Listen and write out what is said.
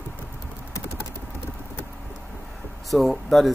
So that is